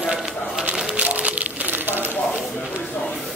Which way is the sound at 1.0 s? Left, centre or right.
Right.